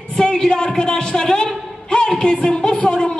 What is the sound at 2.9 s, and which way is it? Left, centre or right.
Speech, left.